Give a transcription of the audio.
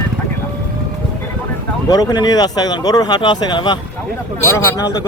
গরু কিনে নিয়ে যাচ্ছে একজন। গরুর হাটও আছে এখানে, বাহ, গরুর হাট না হলে তো।